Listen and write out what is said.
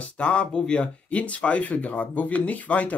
Da, wo wir in Zweifel geraten, wo wir nicht weiter